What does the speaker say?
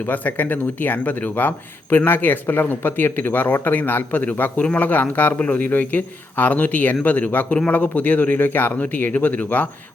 രൂപ, സെക്കൻഡ് 150 രൂപ. പിണ്ണാക്ക് എക്സ്പെല്ലർ 38 രൂപ, റോട്ടറി 40 രൂപ. കുരുമുളക് അൺഗാർബിൾ ഒരു കിലോയ്ക്ക് 680 രൂപ. കുരുമുളക് പുതിയത് ഒരു കിലോയ്ക്ക് 670 രൂപ.